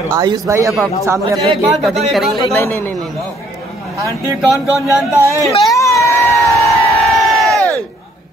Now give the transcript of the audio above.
आयुष भाई अब आप सामने अपने केक कटिंग करेंगे। नहीं नहीं नहीं नहीं। आंटी कौन कौन जानता है?